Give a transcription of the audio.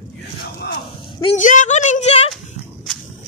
Ninja ako, ninja!